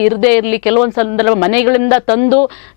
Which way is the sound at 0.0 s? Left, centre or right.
Centre.